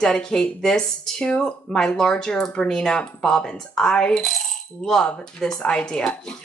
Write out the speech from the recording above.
Dedicate this to my larger Bernina bobbins. I love this idea.